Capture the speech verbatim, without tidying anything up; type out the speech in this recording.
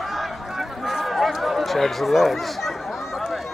Chugs the lugs.